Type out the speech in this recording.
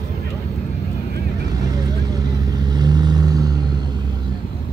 (no speech)